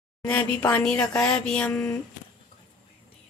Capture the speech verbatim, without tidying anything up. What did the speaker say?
मैंने अभी पानी रखा है, अभी हम।